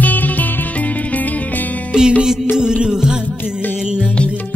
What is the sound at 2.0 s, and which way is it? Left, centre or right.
Music, right.